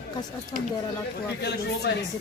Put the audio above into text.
بقاش أصلا دايرة la coiffe.